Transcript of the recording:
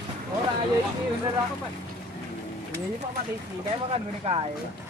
Ora, ya iki bener kok. Iya, iki papat iki, kae makan ngene kae.